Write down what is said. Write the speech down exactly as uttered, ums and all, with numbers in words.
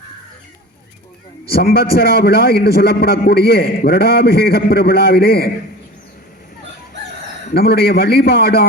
சம்பத்சரா விழா என்று சொல்லப்படக்கூடிய வருடாபிஷேக பெருவிழாவிலே நம்மளுடைய வழிபாடு.